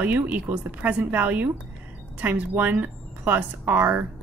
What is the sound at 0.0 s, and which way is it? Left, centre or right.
Speech, right.